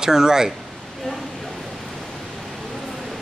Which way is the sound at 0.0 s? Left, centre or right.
Centre.